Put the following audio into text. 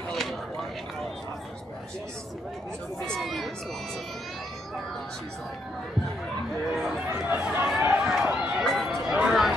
She's so physically responsible. And she's like,